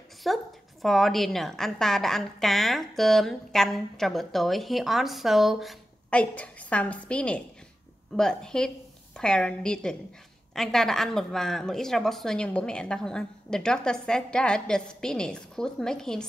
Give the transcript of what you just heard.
Soup for dinner. Anh ta đã ăn cá, cơm, canh cho bữa tối. He also ate some spinach, but his parents didn't. Anh ta đã ăn một ít rau bó xôi nhưng bố mẹ anh ta không ăn. The doctor said that the spinach could make him.